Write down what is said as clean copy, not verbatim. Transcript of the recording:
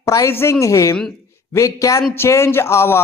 Praising Him, we can change our.